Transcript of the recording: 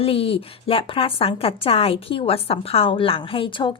ลี และพระสังกัจจายน์ที่วัดสำเภาหลังให้โชค